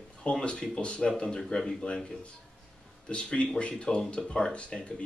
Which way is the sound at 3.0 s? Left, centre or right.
Left.